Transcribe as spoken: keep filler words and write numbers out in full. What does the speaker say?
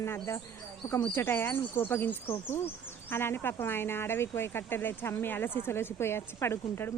అద్ద ఒక ముచ్చటయ్యా, నువ్వు కోపగించుకోకు అని అని పాపం ఆయన అడవికి పోయి కట్టెలు తెచ్చి అమ్మి అలసి సొలసిపోయి వచ్చి పడుకుంటాడు.